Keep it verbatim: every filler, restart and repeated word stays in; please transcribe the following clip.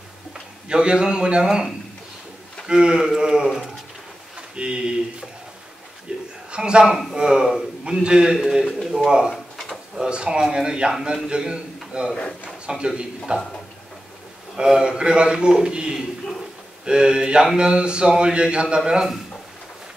여기에서는 뭐냐면 그, 어, 이, 항상 어, 문제와 어, 상황에는 양면적인 어, 성격이 있다. 어, 그래가지고 이 에, 양면성을 얘기한다면은.